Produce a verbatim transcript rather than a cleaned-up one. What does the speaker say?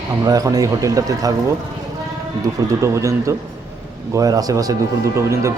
আমরা এখন এই হোটেলটাতে থাকবো দুপুর দুটো পর্যন্ত। গয়ার আশেপাশে দুপুর দুটো পর্যন্ত।